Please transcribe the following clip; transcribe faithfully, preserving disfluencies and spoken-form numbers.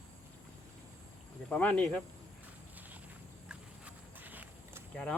เดี๋ยวประมาณนี้ครับ แกะ